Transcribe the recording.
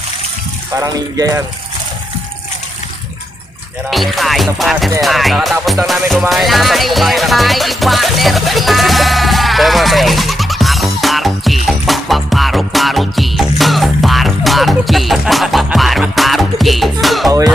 Parang ninja yan. Yan ang aming partner. Kakatapos lang namin kumain. Nakasampu kain na kami. Sayaw mga sayaw. R R G, pa paro paro G, par par G, pa paro paro G. Pauwi.